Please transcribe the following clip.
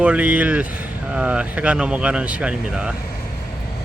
5월 2일 해가 넘어가는 시간입니다.